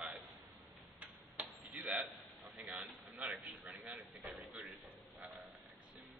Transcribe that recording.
If you do that, oh, hang on, I'm not actually running that. I think I rebooted. Exim.